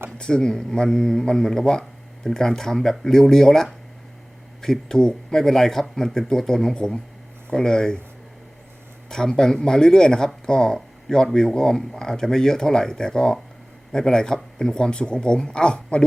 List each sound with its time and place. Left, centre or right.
0.2 s speech: centre
9.0 s speech: centre